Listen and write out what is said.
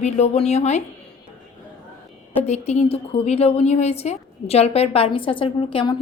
লোভনীয় হয়। দেখতে কিন্তু খুবই লোভনীয় হয়েছে। জলপাইয়ের বার্মিজ আচারগুলো কেমন?